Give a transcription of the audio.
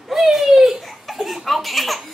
Whee! Okay.